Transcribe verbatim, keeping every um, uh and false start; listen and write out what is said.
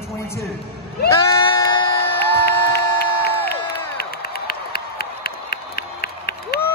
twenty-two.